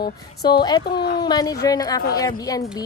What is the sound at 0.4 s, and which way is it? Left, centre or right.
A woman's voice, centre.